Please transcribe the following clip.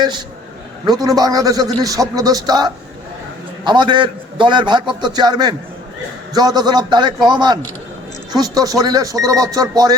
নতুন বাংলাদেশের যিনি স্বপ্নদ্রষ্টা, আমাদের দলের ভারপ্রাপ্ত চেয়ারম্যান জনতা জনাব তারেক রহমান সুস্থ শরীরে 17 বছর পরে।